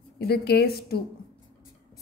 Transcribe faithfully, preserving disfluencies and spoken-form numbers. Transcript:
இது case two.